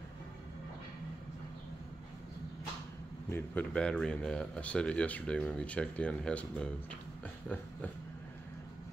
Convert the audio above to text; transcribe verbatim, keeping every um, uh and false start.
Need to put a battery in that. I said it yesterday when we checked in, it hasn't moved.